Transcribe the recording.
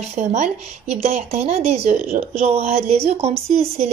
Femelle يبدا يعطينا des œufs, genre هاد les œufs comme si c'est.